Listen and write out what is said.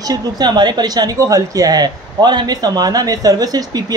निश्चित रूप से हमारे परेशानी को हल किया है और हमें समाना में सर्वश्रेष्ठ।